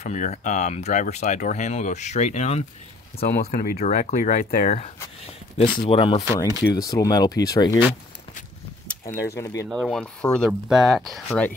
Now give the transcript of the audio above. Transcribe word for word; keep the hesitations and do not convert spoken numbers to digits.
From your um, driver's side door handle, go straight down. It's almost gonna be directly right there. This is what I'm referring to, this little metal piece right here. And there's gonna be another one further back right